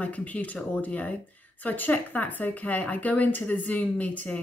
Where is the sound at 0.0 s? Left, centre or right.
Left.